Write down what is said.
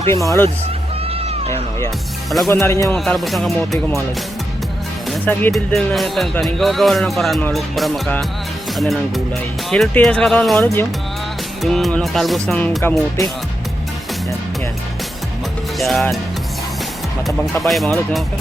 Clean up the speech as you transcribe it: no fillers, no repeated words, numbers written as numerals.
Mga lods. Ayan o, ayan. Palago na rin yung talbos ng kamote ko, mga lods. Ayan, nasa gilid din na tanim. Gawa-gawa lang ng paraan, mga lods, para maka ano ng gulay. Healthy na sa katawan, mga lods, yung ano, talbos ng kamote. Yan, yan. Yan. Matabang-tabay, mga lods, no?